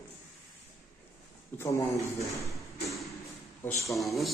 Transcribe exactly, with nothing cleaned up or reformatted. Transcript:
Bu tomonimizda oshxonamiz.